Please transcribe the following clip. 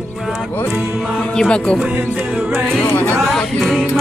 What? Your buckle. No, I have the fucking.